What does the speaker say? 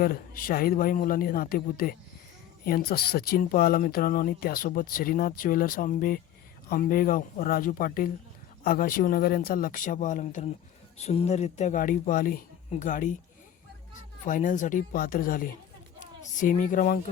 शाहिदभाई मुलानी नातेपुते यांचा सचिन पाहिला मित्रांनो आणि त्यासोबत श्रीनाथ ज्वेलर्स आंबेगाव राजू पाटील आगाशिवनगर यांचा लक्ष्य पाहिला मित्रांनो. सुंदररित्या गाडी पाहिली, गाडी फायनलसाठी पात्र झाली. सेमी क्रमांक.